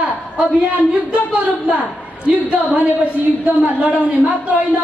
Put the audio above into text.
अभियान युद्धको रूपमा, युद्ध भनेपछि युद्धमा लडाउने मात्र होइन।